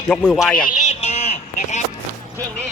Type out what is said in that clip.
ยกมือไหว้ยัง เลิศมานะครับเครื่องนี้